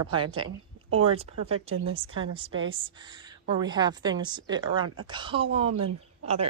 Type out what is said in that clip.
Planting, or it's perfect in this kind of space where we have things around a column and other.